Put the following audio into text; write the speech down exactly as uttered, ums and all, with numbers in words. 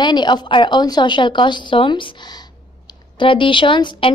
Many of our own social customs, traditions, and